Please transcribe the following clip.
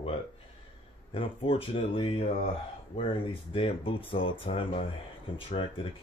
Wet. And unfortunately, wearing these damp boots all the time, I contracted a